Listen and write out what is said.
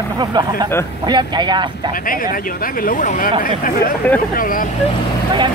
Lúc đó có dám chạy ra. Mày thấy người ta vừa tới mình lú đầu lên, lú đầu lên. Có dám.